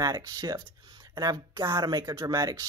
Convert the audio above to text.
Shift. And I've got to make a dramatic